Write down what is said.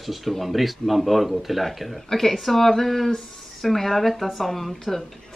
Testosteronbrist. Man bör gå till läkare. Okej, så vi summerar detta som typ.